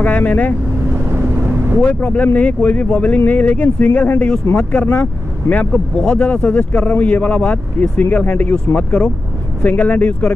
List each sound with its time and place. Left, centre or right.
0.0 s speech: left
1.9 s speech: left